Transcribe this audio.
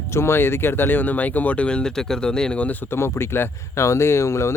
சும்மா எதுக்கு எடுத்தாலே வந்து மயக்கம் போட்டு விழுந்துட்டு இருக்கிறது வந்து எனக்கு வந்து சுத்தமாக பிடிக்கல. நான் வந்து உங்களை வந்து.